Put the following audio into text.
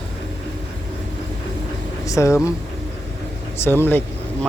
เสริมเหล็กม